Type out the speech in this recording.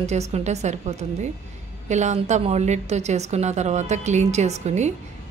చేసుకుంటే సరిపోతుంది. ఇలా అంతా మౌల్డెడ్తో చేసుకున్న తర్వాత క్లీన్ చేసుకుని.